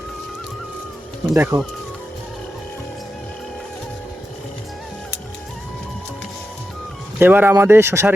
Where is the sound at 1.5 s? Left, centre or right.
Right.